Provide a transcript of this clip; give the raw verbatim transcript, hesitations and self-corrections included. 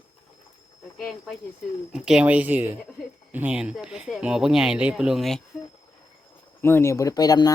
ก็แกงไปซื่อ แกงไว้ซื่อแม่น ๆแซ่บบ่แซ่บ หมอบ่ใหญ่เลยปะลุงเอ้ยมื้อนี้บ่ได้ไปดำนา